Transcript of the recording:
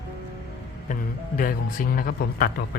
เป็นเดือยของซิงค์นะครับ ผมตัดออกไป